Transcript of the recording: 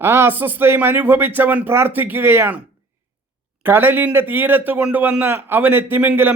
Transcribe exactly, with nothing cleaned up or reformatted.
ആ അസ്വസ്ഥതയും അനുഭവിച്ചവൻ പ്രാർത്ഥിക്കുകയാണ്. കടലിന്റെ തീരത്ത് കൊണ്ടുവന്ന് അവനെ തിമിംഗലം.